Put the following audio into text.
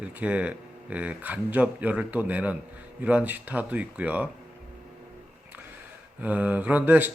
이렇게 간접열을 또 내는 이러한 히터도 있고요. 그런데